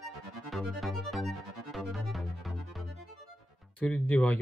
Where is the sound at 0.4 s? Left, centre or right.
Centre.